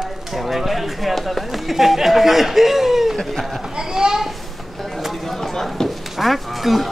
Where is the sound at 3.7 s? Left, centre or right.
Right.